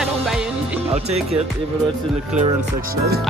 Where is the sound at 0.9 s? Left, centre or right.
Centre.